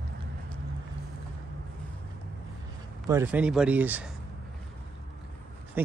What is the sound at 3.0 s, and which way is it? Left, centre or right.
Speech, centre.